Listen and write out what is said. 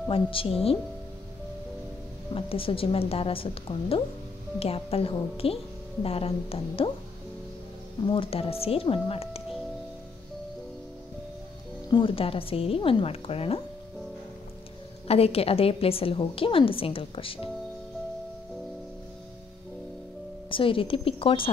ಒಂದು ಚೈನ್ ಮತ್ತು ಸೂಜಿ ಮೇಲೆ ದಾರ ಸುತ್ತಕೊಂಡು ಗ್ಯಾಪಲ್ಲಿ ಹೋಗಿ ದಾರನ ತಂದು 3 ದಾರ ಸೇರಿ ಒಂದು ಮಾಡ್ತೀನಿ. 3 ದಾರ ಸೇರಿ ಒಂದು ಮಾಡ್ಕೊಳ್ಳೋಣ. ಅದಕ್ಕೆ ಅದೇ ಪ್ಲೇಸಲ್ಲಿ ಹೋಗಿ ಒಂದು single crochet. So ಈ ರೀತಿ ಪಿಕಾಟ್ಸ್.